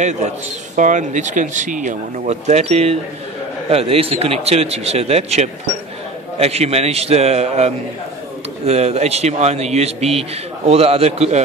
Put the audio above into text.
That's fine. Let's go and see. I wonder what that is. Oh, there's the connectivity. So that chip actually managed the HDMI and the USB, all the other